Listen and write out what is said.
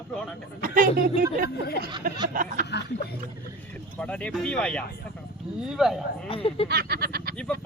படடே பீவாயா. ஈவாயா? இப்ப.